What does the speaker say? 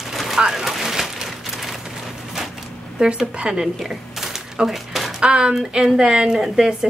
I don't know. There's a pen in here. Okay. And then this